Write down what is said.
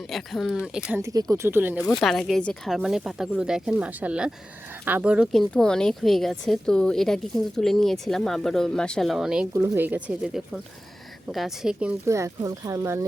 এখন এখান থেকে কচু তুলে নেব। তার আগে এই যে খারমানের পাতাগুলো দেখেন, মাশাআল্লাহ আবারও কিন্তু অনেক হয়ে গেছে। তো এটাকে কিন্তু তুলে নিয়েছিলাম, আবারও মাশাআল্লাহ অনেকগুলো হয়ে গেছে। এই যে দেখুন গাছে কিন্তু এখন খারমানের।